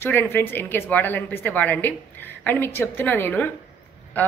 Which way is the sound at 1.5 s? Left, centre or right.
Left.